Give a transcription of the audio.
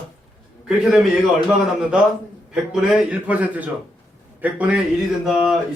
그렇게 되면 얘가 얼마가 남는다? 100분의 1%죠. 100분의 1이 된다. 이